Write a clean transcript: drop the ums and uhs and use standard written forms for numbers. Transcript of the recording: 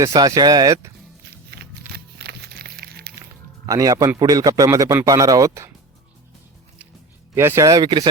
सहा शेळ्या आहेत आणि आपण पुढील कप्प्यामध्ये पण पाहणार आहोत. या शेळ्या विक्रीसाठी.